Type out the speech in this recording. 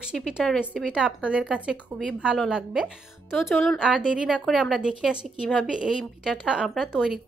নকশি পিঠার রেসিপিটা আপনাদের কাছে খুবই ভালো লাগবে। তো চলুন আর দেরি না করে আমরা দেখে আসি কিভাবে এই পিঠাটা আমরা তৈরি।